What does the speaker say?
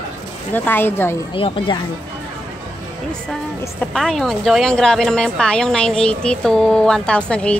Dito tayo, Joy. Ayoko dyan. Isa is the payong. Joy, ang grabe naman yung payong. 980 to 1,080.